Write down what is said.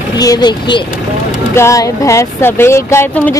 ये देखिए गाय भैंस सब है। एक गाय तो मुझे।